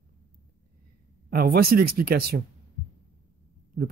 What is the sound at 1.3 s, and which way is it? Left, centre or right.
Speech, right.